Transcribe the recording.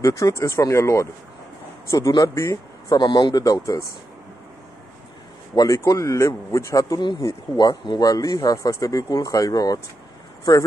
The truth is from your Lord, so do not be from among the doubters. وَلِكُلِّ وِجْهَةٌ هُوَ مُوَلِّيهَا فَاسْتَبِقُوا الْخَيْرَاتِ. For every